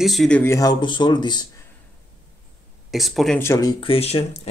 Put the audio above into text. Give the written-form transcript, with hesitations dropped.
This video we have to solve this exponential equation.